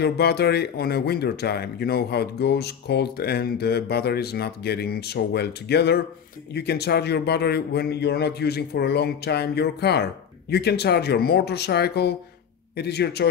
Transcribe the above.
Your battery on a winter time, you know how it goes, cold and batteries not getting so well together. You can charge your battery when you're not using for a long time your car. You can charge your motorcycle. It is your choice.